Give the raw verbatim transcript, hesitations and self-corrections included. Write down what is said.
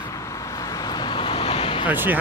And she